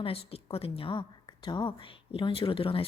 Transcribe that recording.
수도 있거든요. 그쵸? 이런 식으로 늘어날